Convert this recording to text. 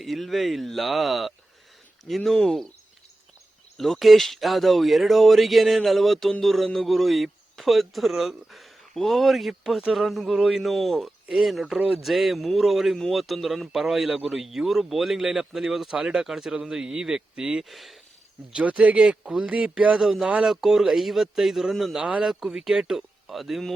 ಇಲ್ವೇ ಇಲ್ಲ. ಇನ್ನು ಲೋಕೇಶ್ ಯಾದವ್ 2 ಓವರಿಗೇನೆ 41 ರನ್ ಗುರು, 20 ರನ್ ಓವರ್ಗೆ 20 ರನ್ ಗುರು. ಇನ್ನು ನಟರಾಜ್ ಜೈ 3 ಓವರಿಗೆ 31 ರನ್, ಪರವಾಗಿಲ್ಲ ಗುರು. ಇವರು ಬೌಲಿಂಗ್ ಲೈನಪ್ನಲ್ಲಿ ಇವತ್ತು ಸಾಲಿಡಾಗಿ ಕಾಣಿಸಿರೋದಂದ್ರೆ ಈ ವ್ಯಕ್ತಿ. ಜೊತೆಗೆ ಕುಲ್ದೀಪ್ ಯಾದವ್ 4 ಓವರ್ಗೆ 55 ರನ್, 4 ವಿಕೆಟು, 13.